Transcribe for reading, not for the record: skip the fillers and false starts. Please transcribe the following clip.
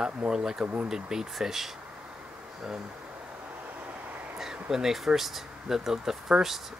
More like a wounded baitfish. When they first, the first